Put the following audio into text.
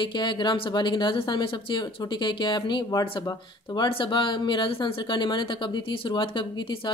क्या है? ग्राम सभा। लेकिन राजस्थान में सबसे छोटी इकाई क्या है अपनी? वार्ड सभा। तो वार्ड सभा में राजस्थान सरकार ने मान्यता कब दी थी, शुरुआत कब की थी?